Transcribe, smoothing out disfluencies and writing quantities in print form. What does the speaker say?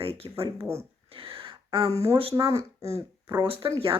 В альбом. Можна просто м'яту.